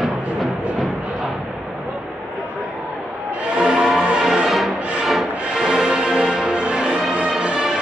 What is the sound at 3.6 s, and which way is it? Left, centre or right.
Music, centre.